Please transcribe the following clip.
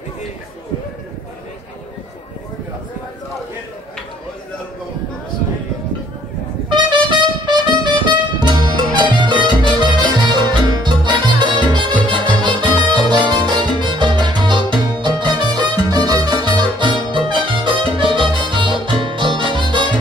(no speech)